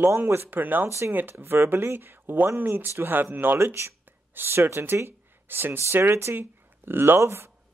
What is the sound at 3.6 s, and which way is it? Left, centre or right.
Speech, right.